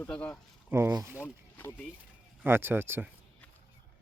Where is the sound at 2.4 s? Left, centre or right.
Right.